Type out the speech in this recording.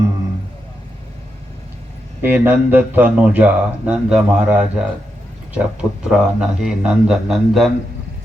हे नंद तनुजा, नंद महाराजाच्या पुत्रा, हे नंद नंदन.